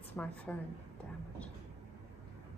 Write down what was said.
It's my phone, damn it.